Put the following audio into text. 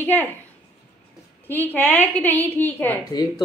ठीक है, ठीक है कि नहीं ठीक है? ठीक तो।